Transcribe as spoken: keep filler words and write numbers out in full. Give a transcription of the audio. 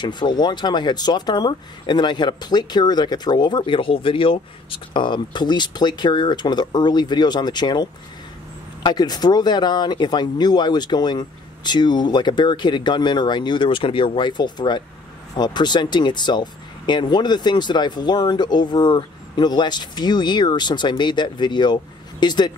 For a long time I had soft armor, and then I had a plate carrier that I could throw over it. We got a whole video, um, police plate carrier. It's one of the early videos on the channel. I could throw that on if I knew I was going to like a barricaded gunman, or I knew there was gonna be a rifle threat, uh, presenting itself. And one of the things that I've learned over you know, the last few years since I made that video is that